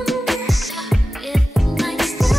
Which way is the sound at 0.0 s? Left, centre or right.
Centre.